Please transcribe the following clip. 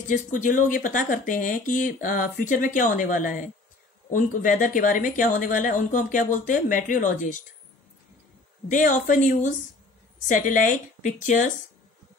जिसको जो लोग ये पता करते हैं कि फ्यूचर में क्या होने वाला है, उनको वेदर के बारे में क्या होने वाला है, उनको हम क्या बोलते हैं? Meteorologist. They often use satellite pictures.